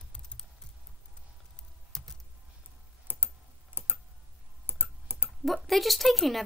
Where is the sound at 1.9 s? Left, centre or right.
Centre.